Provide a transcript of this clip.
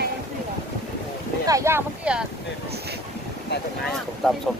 ไก่ย่างเมื่อกี้อะ ส้มตำส้ม